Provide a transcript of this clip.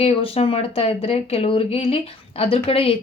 ಯೋಚನೆ ಮಾಡ್ತಾ ಇದ್ದರೆ ಕೆಲವ್ರಿಗೆ ಇಲ್ಲಿ ಅದ್ರ ಕಡೆ.